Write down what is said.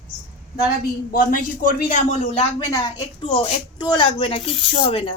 দাঁড়াবি, বদমাইশি করবি না মলু, লাগবে না, একটুও একটুও লাগবে না, কিচ্ছু হবে না।